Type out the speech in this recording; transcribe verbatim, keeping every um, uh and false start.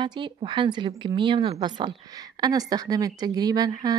وحنزل بكمية من البصل. أنا استخدمت تقريبا.